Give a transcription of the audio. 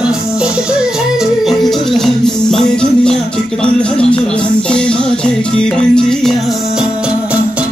एक दुल्हन, ये दुनिया एक दुल्हन, दुल्हन के माथे की बिंदिया।